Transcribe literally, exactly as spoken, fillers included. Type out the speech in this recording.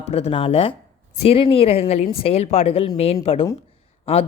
சாப்பிட்றதுனால சிறுநீரகங்களின் செயல்பாடுகள் மேம்படும்.